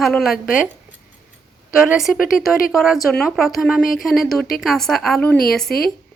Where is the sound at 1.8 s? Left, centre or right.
Centre.